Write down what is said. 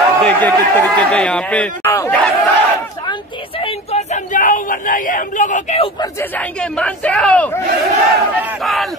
देखिए किस तरीके से यहाँ पे शांति से इनको समझाओ, वरना ये हम लोगों के ऊपर से जाएंगे, मानते हो?